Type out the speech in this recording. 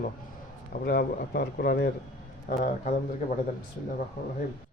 আপনার কোরআনের খাদেমদেরকে পাঠিয়ে দেন। বিসমিল্লাহির রহমানির রহিম।